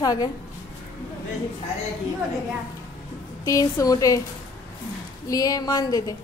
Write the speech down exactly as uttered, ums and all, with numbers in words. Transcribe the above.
आ गए। तीन सूट लिए, मान दे दे।